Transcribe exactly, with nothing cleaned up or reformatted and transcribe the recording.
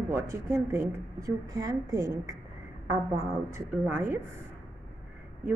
What you can think, you can think about life. You.